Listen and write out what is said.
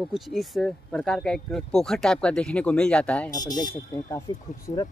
कुछ इस प्रकार का एक पोखर टाइप का देखने को मिल जाता है। यहाँ पर देख सकते हैं काफ़ी खूबसूरत।